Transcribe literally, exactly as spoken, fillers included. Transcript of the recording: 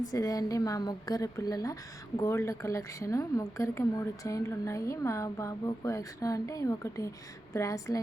ఇదే అండి మా ముగ్గురు పిల్లల గోల్డ్ కలెక్షన్. ముగ్గురికి మూడు చైన్లు ఉన్నాయి. మా బాబుకు ఎక్స్ట్రా అంటే ఒకటి బ్రాస్లెట్.